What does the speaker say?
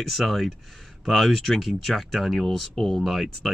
Side. But I was drinking Jack Daniels all night.